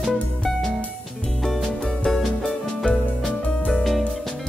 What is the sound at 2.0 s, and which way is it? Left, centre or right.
Music, centre.